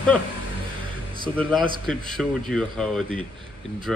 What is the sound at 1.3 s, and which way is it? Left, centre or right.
Speech, centre.